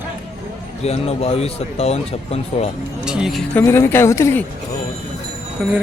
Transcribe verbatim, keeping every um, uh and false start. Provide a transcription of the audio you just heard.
त्र्याण्णव बावीस सत्तावन्न छप्पन सोळा. ठीक आहे. कमी रमी काय होतील की कमी?